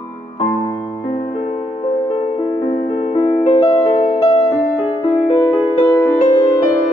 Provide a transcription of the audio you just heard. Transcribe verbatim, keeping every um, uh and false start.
(no speech)